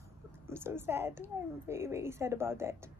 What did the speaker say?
I'm so sad. I'm very, very sad about that.